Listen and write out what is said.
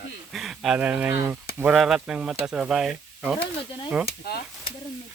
Ano nang burarat ng mata sa babae. Oh? Daron mo dyan ay? Oh? Daron mo.